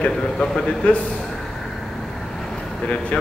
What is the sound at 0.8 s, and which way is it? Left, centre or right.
Speech, left.